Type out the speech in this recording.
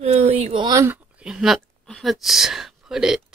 Will you go on? Okay, not, let's put it.